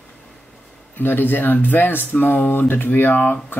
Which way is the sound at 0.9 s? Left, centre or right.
Left.